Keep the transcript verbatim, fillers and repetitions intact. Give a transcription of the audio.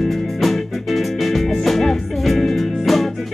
I should have seen just what to.